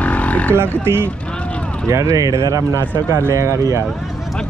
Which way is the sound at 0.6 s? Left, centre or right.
Right.